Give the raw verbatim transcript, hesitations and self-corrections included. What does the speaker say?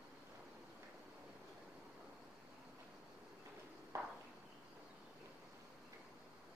(no speech)